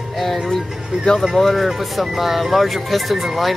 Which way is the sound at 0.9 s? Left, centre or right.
Right.